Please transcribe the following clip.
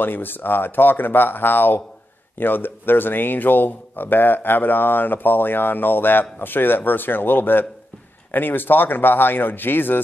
And he was talking about how, you know, there's an angel, Abaddon and Apollyon and all that. I'll show you that verse here in a little bit. And he was talking about how, you know, Jesus